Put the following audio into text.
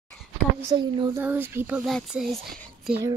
Guys, so you know those people that says they're